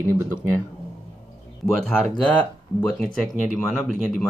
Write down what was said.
Ini bentuknya. Buat harga, buat ngeceknya di mana, belinya di mana.